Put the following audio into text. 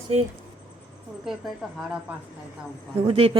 છે. ઉદયભાઈ તો 5:30 થાય ત્યાં. ઉદયભાઈ.